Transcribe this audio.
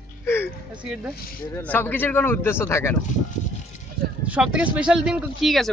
সব কিছুর কোনো উদ্দেশ্য থাকে না। সব থেকে স্পেশাল দিন কি গেছে?